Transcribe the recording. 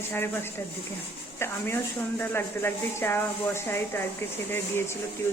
5:30টার দিকে। তা আমিও সন্ধ্যা লাগতে লাগতে চা বসাই। তো আজকে ছেলে গিয়েছিল।